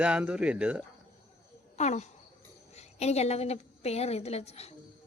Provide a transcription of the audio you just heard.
ഇത് ആന്തൂറിയല്ലേ ഇത്? ആണോ? എനിക്കെല്ലാത്തിന്റെ പേരറിയത്തില്ല അച്ഛാ.